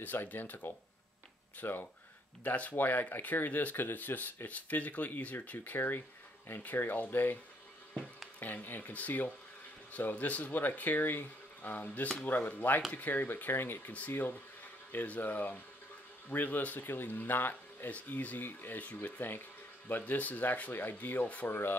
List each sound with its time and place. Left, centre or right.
0.0 s speech: left
8.4 s speech: left